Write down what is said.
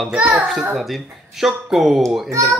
De ochtend nadien. Choco, inderdaad.